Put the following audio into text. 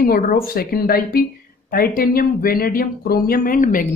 Order of second IP, titanium, vanadium, chromium and manganese.